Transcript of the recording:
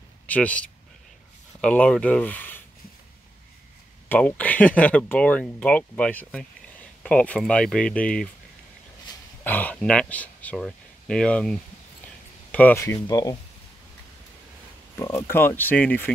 Just a load of bulk, boring bulk basically. Apart from maybe the gnats, sorry, the perfume bottle. But I can't see anything.